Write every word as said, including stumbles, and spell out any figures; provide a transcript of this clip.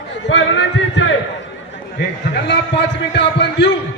पहिलवानांची इच्छा आहे. त्यांना पाच मिनिटं आपण देऊ.